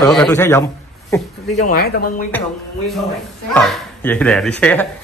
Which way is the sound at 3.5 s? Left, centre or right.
Centre.